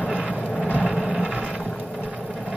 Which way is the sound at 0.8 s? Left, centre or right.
Centre.